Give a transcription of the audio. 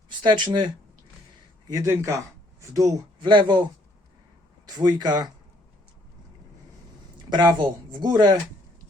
Wsteczny, jedynka w dół, w lewo, dwójka prawo w górę.